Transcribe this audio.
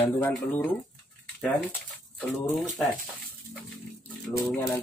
Gantungan peluru dan peluru tes. Pelurunya nanti.